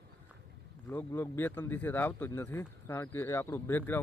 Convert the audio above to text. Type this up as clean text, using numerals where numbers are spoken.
Blog 2-3 દિવસે તો આવતો જ નથી, કારણ કે આપણું બેકગ્રાઉન્ડ.